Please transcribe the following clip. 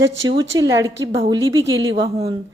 चिऊची लाडकी बाहुली बी गेली वाहून.